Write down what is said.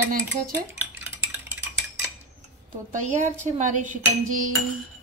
નાખ્યા છે. તો તૈયાર છે મારી શિકંજી.